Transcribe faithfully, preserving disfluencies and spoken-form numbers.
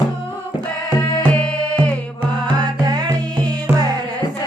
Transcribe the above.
बादली बरस।